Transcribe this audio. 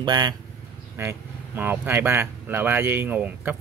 3 này, 1 2 3 là 3 dây nguồn cấp.